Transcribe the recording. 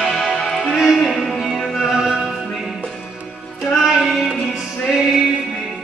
Living, he loved me. Dying, he saved me.